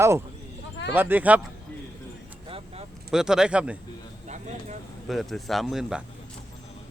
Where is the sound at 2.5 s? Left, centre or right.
Right.